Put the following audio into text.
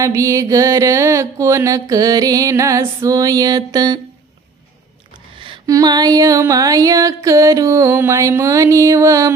बिगर कोण करेना सोयत. माय माय करू माय मनी व.